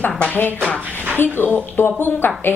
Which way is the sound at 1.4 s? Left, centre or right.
Left.